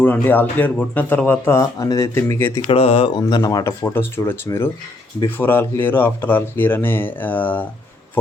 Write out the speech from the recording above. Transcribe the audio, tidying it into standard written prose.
చూడండి, all clear కొట్టిన తర్వాత అనేది అయితే మీకైతే ఇక్కడ ఉందన్నమాట. ఫొటోస్ చూడొచ్చు మీరు, before all clear, after all clear అనే.